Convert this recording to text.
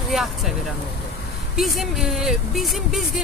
Reaksiya verən oldu. Biz.